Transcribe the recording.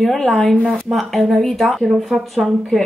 Online, ma è una vita che non faccio anche.